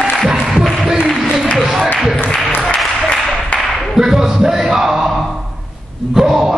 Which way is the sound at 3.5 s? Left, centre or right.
Left.